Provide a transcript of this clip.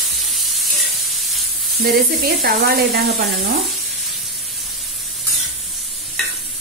இந்த ரெசிபியை தவாலே தாங்க பண்ணணும்.